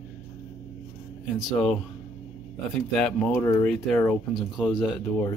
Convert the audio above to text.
And so I think that motor right there opens and closes that door.